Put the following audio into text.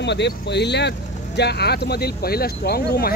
मध्ये पहिल्या ज्या आतमधील पहिलं स्ट्रॉंग रूम आहे.